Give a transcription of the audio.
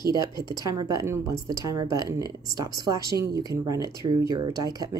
Heat up, hit the timer button. Once the timer button stops flashing, you can run it through your die cut